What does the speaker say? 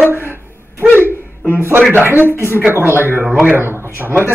पुरै शरीर ढाक्ने किसिमका कपडा लगाइरहनु भएको छ। मैले।